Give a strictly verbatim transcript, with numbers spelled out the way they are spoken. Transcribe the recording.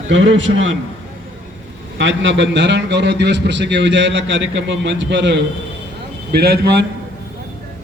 ગૌરવ સમાન આજના બંધારણ ગૌરવ દિવસ પ્રસંગે યોજાયેલા કાર્યક્રમમાં મંચ પર બિરાજમાન.